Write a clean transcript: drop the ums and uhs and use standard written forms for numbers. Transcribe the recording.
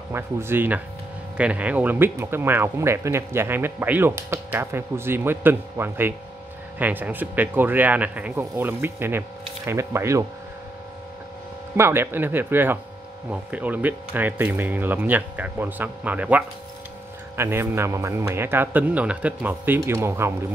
Máy Fuji nè, cây này hãng Olympic, một cái màu cũng đẹp nữa nè, dài 2m7 luôn, tất cả fan Fuji mới tinh hoàn thiện. Hàng sản xuất tại Korea nè, hãng con Olympic nè anh em, 2m7 luôn. Màu đẹp anh em thấy đẹp ghê không? Một cái Olympic ai tìm thì lụm nha, carbon sẵn, màu đẹp quá. Anh em nào mà mạnh mẽ cá tính đâu nè, thích màu tím yêu màu hồng thì.